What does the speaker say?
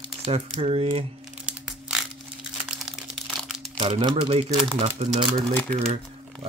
Steph Curry. Got a numbered Laker, not the numbered Laker.